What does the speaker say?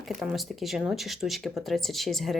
Там ось такі жіночі штучки по 36 гривень.